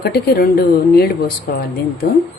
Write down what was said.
1కి 2 నీళ్లు పోసుకోవాలి దీంతో.